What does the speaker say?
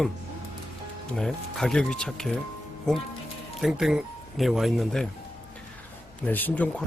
네, 가격이 착해 홈 땡땡에 와 있는데, 네, 신종.